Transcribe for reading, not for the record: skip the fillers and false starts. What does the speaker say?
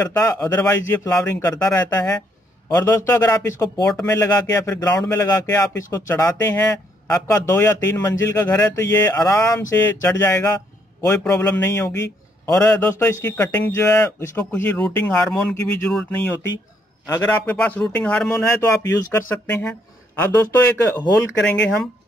करता, अदरवाइज ये फ्लावरिंग करता रहता है। और दोस्तों अगर आप इसको पॉट में लगा के या फिर ग्राउंड में लगा के आप इसको चढ़ाते हैं, आपका 2 या 3 मंजिल का घर है तो ये आराम से चढ़ जाएगा, कोई प्रॉब्लम नहीं होगी। और दोस्तों इसकी कटिंग जो है, इसको किसी रूटिंग हार्मोन की भी जरूरत नहीं होती। अगर आपके पास रूटिंग हार्मोन है तो आप यूज कर सकते हैं। अब दोस्तों एक होल करेंगे हम।